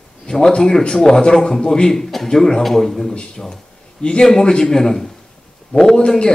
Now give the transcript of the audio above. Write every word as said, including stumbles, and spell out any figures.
평화통일을 추구하도록 헌법이 규정을 하고 있는 것이죠. 이게 무너지면은 모든 게.